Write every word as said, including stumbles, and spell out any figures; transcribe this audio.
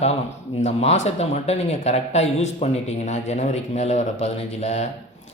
காலம். இந்த மாதத்தை மட்டும் நீங்கள் கரெக்டாக யூஸ் பண்ணிட்டீங்கன்னா ஜனவரிக்கு மேலே வர பதினஞ்சில்.